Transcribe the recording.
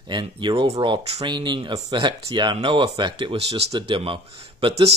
And your overall training effect, yeah, no effect. It was just a demo. But this